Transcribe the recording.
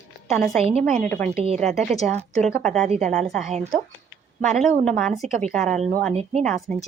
తన సైన్యమైనటువంటి రథగజ తురగ పదాది దళాల సహాయంతో మనలో ఉన్న మానసిక వికారాలను అన్నింటినీ నాశనం.